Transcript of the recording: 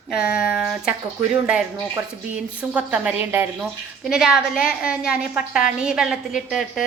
ചക്കക്കുരു ഉണ്ടായിരുന്നു, കുറച്ച് ബീൻസും കൊത്തമരയും ഉണ്ടായിരുന്നു. പിന്നെ രാവിലെ ഞാൻ പട്ടാണി വെള്ളത്തിലിട്ടിട്ട്.